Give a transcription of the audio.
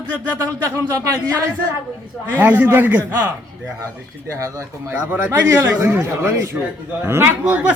দেখলাম যে বাইরে হেলাইছে। হ্যাঁ, হ্যাঁ। তারপরে মাইরি হেলাইছে। নাক মুখ।